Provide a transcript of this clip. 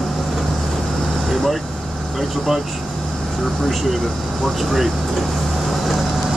Hey Mike, thanks a bunch. Sure appreciate it. Works great.